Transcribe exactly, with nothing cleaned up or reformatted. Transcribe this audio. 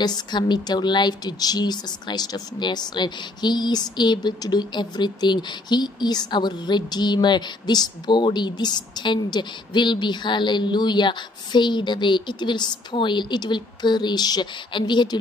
Us commit our life to Jesus Christ of Nazareth. He is able to do everything. He is our Redeemer. This body, this tent will be, hallelujah, fade away. It will spoil, it will perish. And we have to